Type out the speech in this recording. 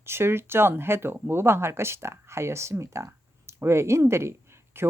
출전해도 무방할 것이다 하였습니다. 왜인들이.